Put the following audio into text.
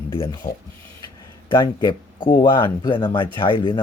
เดือน 6 การเก็บกู้ว่านเพื่อนำมาใช้หรือน